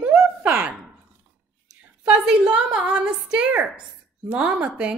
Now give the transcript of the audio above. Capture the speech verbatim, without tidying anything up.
More fun. Fuzzy llama on the stairs. Llama thinks.